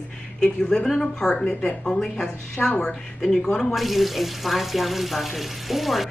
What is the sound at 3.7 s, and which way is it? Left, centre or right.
Speech, centre.